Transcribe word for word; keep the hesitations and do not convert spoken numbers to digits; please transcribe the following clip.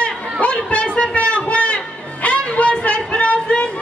û li felsefeya xwe em we serfiraz in.